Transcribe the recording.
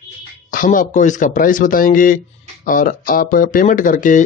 हम आपको इसका प्राइस बताएंगे और आप पेमेंट करके।